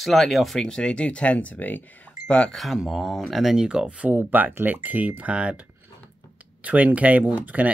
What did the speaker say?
Slightly off frequency, they do tend to be, but come on. And then you've got full backlit keypad, twin cable